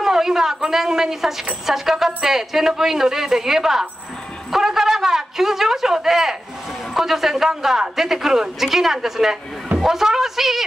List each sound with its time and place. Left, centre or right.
0.0 s a woman's voice: centre
4.5 s a sound: centre
6.9 s a woman's voice: centre